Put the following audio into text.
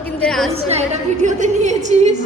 কিন্তু এটা ভিডিওতে নিয়েছিস।